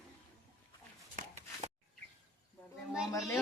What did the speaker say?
ಬರ್ಲೆ.